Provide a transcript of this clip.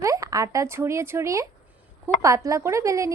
আটা ছড়িয়ে ছড়িয়ে খুব পাতলা করে বেলে।